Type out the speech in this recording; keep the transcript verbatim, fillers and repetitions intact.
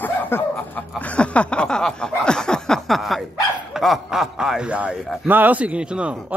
Ai, ai, ai. Não, é o seguinte, não.